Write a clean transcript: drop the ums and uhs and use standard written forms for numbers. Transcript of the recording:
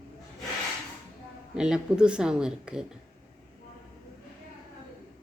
நல்லா புதுசாகவும் இருக்குது.